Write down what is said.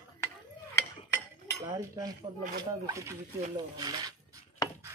Lorry டிரான்ஸ்போர்ட்டில் போட்டால் அது சுற்றி சுற்றி வெளில வரும்ல.